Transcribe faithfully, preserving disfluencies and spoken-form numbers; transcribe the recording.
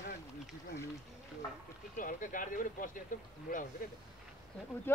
ठिक हुने। त्यो चुच्चो हल्का गाडिदियो भने बस्ने एकदम मुढा हुन्छ क्या त्यो।